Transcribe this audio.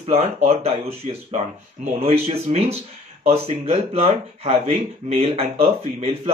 Plant or dioecious plant. Monoecious means a single plant having male and a female flower.